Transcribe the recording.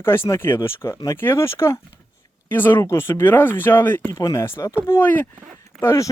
Якась накидочка. Накидочка. І за руку собі раз взяли і понесли. А то буває, навіть що.